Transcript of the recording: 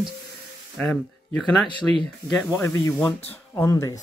You can actually get whatever you want on this.